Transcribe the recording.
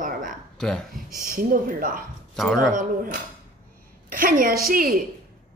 是吧？对。心都不知道。咋回事？走到那路上，看见谁。